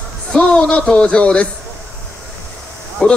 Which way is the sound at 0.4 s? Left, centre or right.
Left.